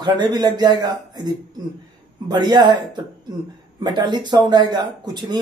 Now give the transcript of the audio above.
उखड़ने भी लग जाएगा। यदि बढ़िया है तो मेटालिक साउंड आएगा, कुछ नहीं।